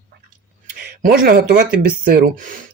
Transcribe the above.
Можна готувати без сиру.